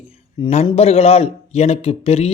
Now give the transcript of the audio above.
நண்பர்களால் எனக்கு பெரிய.